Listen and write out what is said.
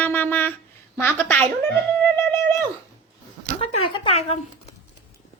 มา มา มาเอากระต่ายเร็วเร็วเร็วเร็วเร็วเร็วเอากระต่ายกระต่ายก่อน